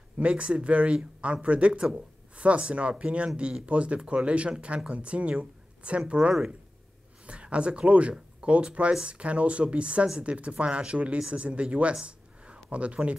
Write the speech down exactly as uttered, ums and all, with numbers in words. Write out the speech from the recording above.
makes it very unpredictable. Thus, in our opinion, the positive correlation can continue temporarily. As a closure, gold's price can also be sensitive to financial releases in the U S. On the twenty